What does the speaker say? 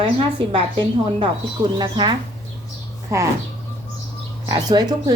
450 บาทเป็นโทนดอกพิกุลนะคะ ค่ะ ค่ะสวยทุกผืน